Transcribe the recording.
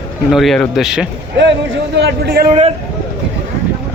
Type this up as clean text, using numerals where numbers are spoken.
নড়িয়ার উদ্দেশ্যে।